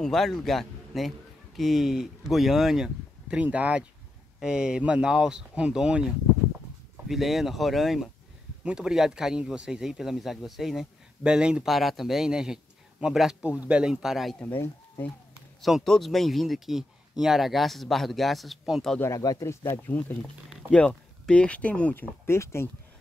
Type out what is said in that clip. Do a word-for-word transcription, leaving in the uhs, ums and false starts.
Vários lugares, né? Que Goiânia, Trindade, é, Manaus, Rondônia, Vilhena, Roraima. Muito obrigado pelo carinho de vocês aí, pela amizade de vocês, né? Belém do Pará também, né, gente? Um abraço pro povo do Belém do Pará aí também, né? São todos bem-vindos aqui em Aragarças, Barra do Garças, Pontal do Araguaia, três cidades juntas, gente. E ó, peixe tem muito, gente. Peixe tem.